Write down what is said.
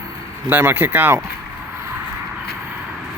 ได้มาแค่9